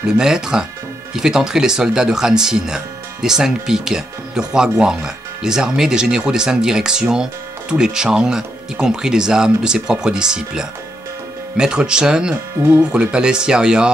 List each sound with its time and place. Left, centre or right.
0.0 s speech: centre